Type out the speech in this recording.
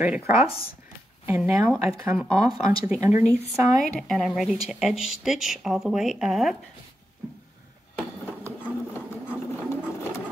Straight across. And now I've come off onto the underneath side and I'm ready to edge stitch all the way up.